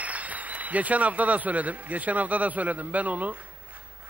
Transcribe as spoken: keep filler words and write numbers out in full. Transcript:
Geçen hafta da söyledim. Geçen hafta da söyledim. Ben onu.